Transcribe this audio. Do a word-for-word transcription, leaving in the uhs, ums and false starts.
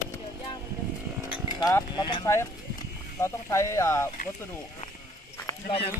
ครับ เราต้องใช้ เราต้องใช้อ่าวัสดุ ที่เรา